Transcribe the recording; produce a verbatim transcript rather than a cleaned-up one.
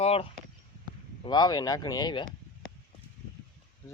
વાવે નાખણી આવ્યા.